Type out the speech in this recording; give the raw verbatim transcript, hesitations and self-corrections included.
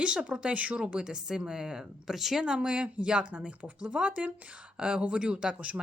Більше про те, що робити з цими причинами, як на них повпливати, говорю також.